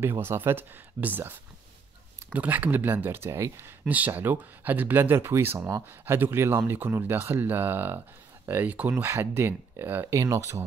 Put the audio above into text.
به وصفات بزاف. دوك نحكم ال blender تاعي نشعلو. هاد ال blender puissant، هادوك les lames اللي يكونوا لداخل يكونوا حادين، inox.